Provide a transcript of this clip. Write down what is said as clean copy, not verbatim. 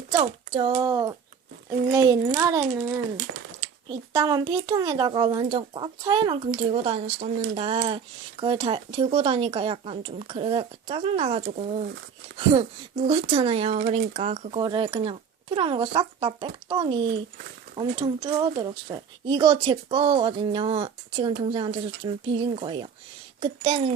진짜 없죠. 원래 옛날에는 이따만 필통에다가 완전 꽉 찰 만큼 들고 다녔었는데 그걸 다 들고 다니니까 약간 좀 그래 짜증나가지고 무겁잖아요. 그러니까 그거를 그냥 필요한 거 싹 다 뺐더니 엄청 줄어들었어요. 이거 제 거거든요. 지금 동생한테 좀 빌린 거예요. 그때는.